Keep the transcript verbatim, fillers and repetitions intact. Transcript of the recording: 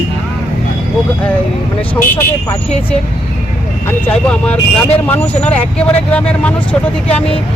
ভোগ- এই, মানে সংসদে পাঠিয়েছেন। আমি চাইবো আমার গ্রামের মানুষ, এনারা একেবারে গ্রামের মানুষ, ছোট থেকে আমি।